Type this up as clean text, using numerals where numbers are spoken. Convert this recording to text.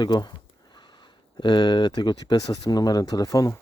tego tipesa z tym numerem telefonu.